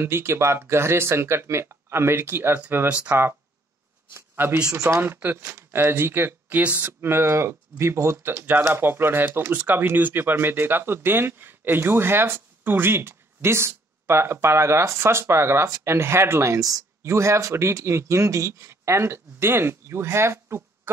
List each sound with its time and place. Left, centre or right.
0.0 s speech: right